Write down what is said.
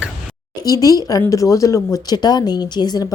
ఇది 2 రోజులు ముచ్చట నేను చేసిన.